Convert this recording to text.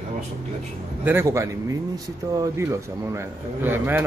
Θα μας το κλέψουμε. Δεν έχω κάνει μήνυση, το δήλωσα μόνο. Κλεμμένο.